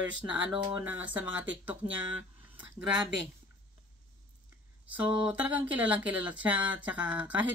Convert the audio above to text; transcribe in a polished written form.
Na ano na sa mga TikTok niya. Grabe. So, talagang kilalang kilala siya. Tsaka kahit